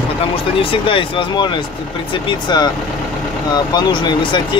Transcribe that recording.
Потому что не всегда есть возможность прицепиться по нужной высоте.